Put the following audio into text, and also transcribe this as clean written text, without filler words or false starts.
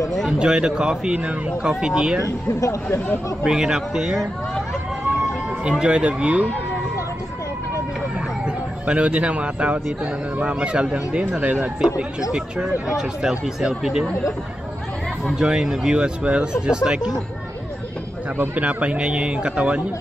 Enjoy the coffee ng Coffee Dia. Bring it up there. Enjoy the view. Panood din ang mga tao dito na namamasyal lang din, na nagpi-picture-picture, nagse-selfie-selfie din. Enjoying the view as well, just like you. Habang pinapahinga niyo yung katawan niyo.